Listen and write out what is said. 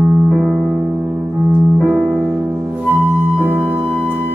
(no speech)